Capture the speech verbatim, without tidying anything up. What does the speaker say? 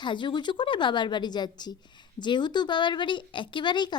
সাজুগুজু করে বাবার বাড়ি যাচ্ছি। যেহেতু বাবার বাড়ি একেবারেই।